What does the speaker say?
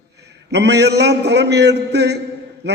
நம்மை எல்லாம் தலைமையெடுத்து.